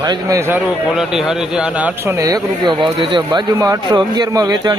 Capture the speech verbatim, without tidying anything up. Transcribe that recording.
સાઈઝમાં સારું, ક્વોલિટી સારી છે. આના આઠસો ને એક રૂપિયો ભાવ થયો છે. બાજુમાં આઠસો અગિયારમાં વેચાણ.